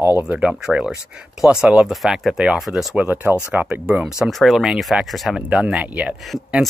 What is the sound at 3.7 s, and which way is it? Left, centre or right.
Speech, centre.